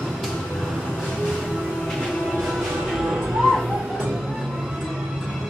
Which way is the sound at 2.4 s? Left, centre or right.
Centre.